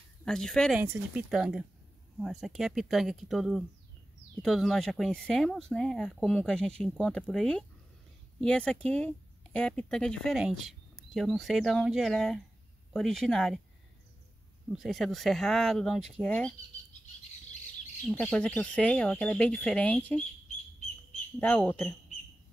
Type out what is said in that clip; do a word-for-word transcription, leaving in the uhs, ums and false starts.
As diferenças de pitanga. Ó, essa aqui é a pitanga que, todo, que todos nós já conhecemos, né? É a comum que a gente encontra por aí. E essa aqui é a pitanga diferente, que eu não sei de onde ela é originária. Não sei se é do Cerrado, de onde que é. A única coisa que eu sei, ó, que ela é bem diferente da outra.